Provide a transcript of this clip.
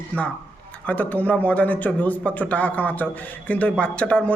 না। হয়তো তোমরা মজা নিচ্ছ, ভিউজ পাচ্ছ, টাকা কামাচ্ছ, কিন্তু ওই বাচ্চাটার মনে।